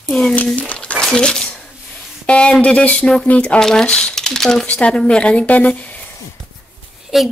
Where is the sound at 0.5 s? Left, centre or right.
Left.